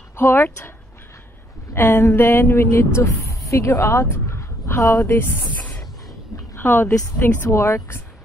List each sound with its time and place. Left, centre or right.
0.1 s a woman's voice: left
7.4 s speech: left